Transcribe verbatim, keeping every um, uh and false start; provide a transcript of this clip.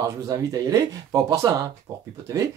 Alors je vous invite à y aller, pas pour ça, hein, pour Pipo T V.